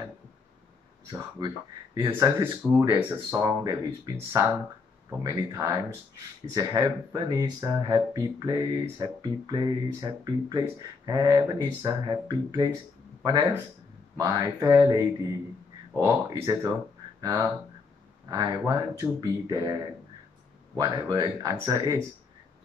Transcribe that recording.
So in Sunday school, there's a song that has been sung for many times. It said, "Heaven is a happy place, happy place, happy place. Heaven is a happy place." What else? My fair lady. Or is it so? I want to be there. Whatever answer is.